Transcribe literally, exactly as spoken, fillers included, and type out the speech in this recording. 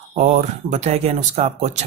और बताया गया नुस्खा आपको अच्छा।